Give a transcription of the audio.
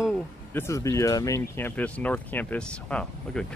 This is the main campus, North Campus. Wow, look at the